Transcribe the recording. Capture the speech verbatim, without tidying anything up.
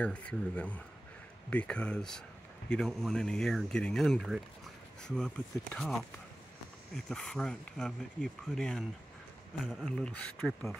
Air through them because you don't want any air getting under it. So up at the top, at the front of it, you put in a, a little strip of